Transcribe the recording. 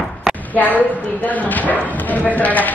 Qué a gustito, ¿no? En vuestra casa.